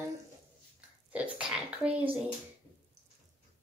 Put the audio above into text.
So it's kind of crazy.